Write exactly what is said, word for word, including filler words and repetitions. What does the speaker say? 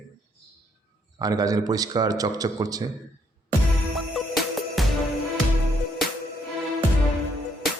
আর গাছগুলো পরিষ্কার চকচক করছে।